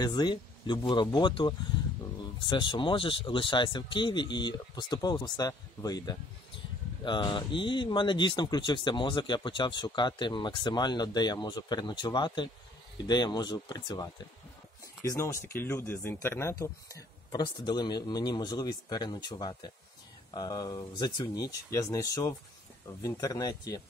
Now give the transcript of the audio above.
Терези, любу роботу, все, що можеш, лишайся в Києві, і поступово все вийде. І в мене дійсно включився мозок, я почав шукати максимально, де я можу переночувати і де я можу працювати. І знову ж таки, люди з інтернету просто дали мені можливість переночувати. За цю ніч я знайшов в інтернеті.